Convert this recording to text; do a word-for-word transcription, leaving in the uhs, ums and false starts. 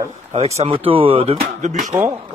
Avec sa moto de, de bûcheron.